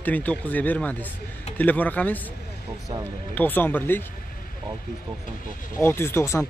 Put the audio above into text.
7900 ga bermadingiz. Telefon raqamingiz? 91. 91lik. 699. 690.